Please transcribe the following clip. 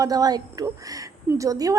দাওয়া একটু, যদিও।